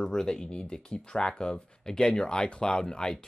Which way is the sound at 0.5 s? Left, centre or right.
Left.